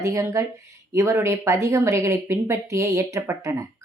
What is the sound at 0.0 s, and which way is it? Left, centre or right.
A woman's voice, right.